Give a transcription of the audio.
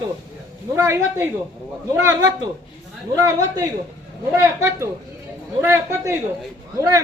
155, 160, 165, 170, 175, 100.